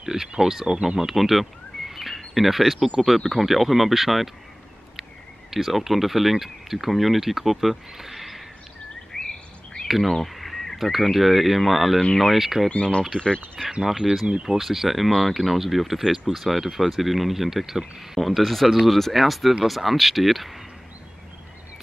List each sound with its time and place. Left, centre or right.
0.0 s speech: centre
5.5 s speech: centre
9.1 s bird vocalization: centre
9.8 s speech: centre
12.6 s speech: left
13.8 s speech: centre